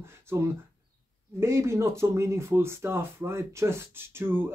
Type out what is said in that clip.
some maybe not so meaningful stuff, right? Just to